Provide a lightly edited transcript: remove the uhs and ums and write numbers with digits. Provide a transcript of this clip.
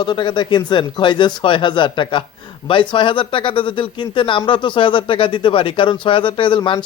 কত টাকাতে কিনছেন? কয় যে 6000 টাকা। ভাই 6000 টাকাতে যদি কিনতেন আমরা তো 6000 টাকা দিতে পারি, কারণ 6000 টাকা দিলে।